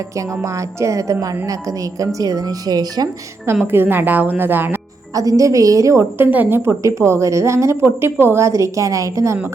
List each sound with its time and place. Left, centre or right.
0.2 s a woman's voice: right
3.4 s speech: right
5.1 s speech: right
6.0 s a woman's voice: right